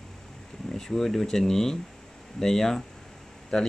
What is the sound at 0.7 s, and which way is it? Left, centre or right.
Mantra, centre.